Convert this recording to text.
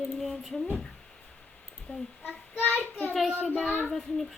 Nie wiem czemu. Tutaj chyba was nie.